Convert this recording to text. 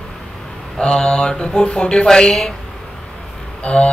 To put 45.